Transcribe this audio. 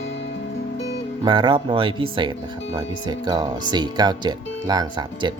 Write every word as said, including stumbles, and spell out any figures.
มารอบนอยพิเศษนะครับ นอยพิเศษก็ สี่ เก้า เจ็ด ล่าง สาม เจ็ด